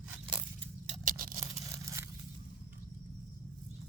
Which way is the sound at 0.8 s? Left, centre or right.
Right.